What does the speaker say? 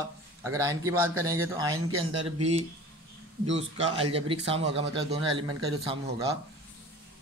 अगर आयन की बात करेंगे तो आयन के अंदर भी जो उसका अलजेब्रिक सम होगा, मतलब दोनों एलिमेंट का जो सम होगा।